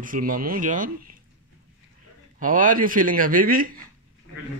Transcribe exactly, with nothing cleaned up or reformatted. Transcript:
Beautiful Mamu John. How are you feeling, Habibi?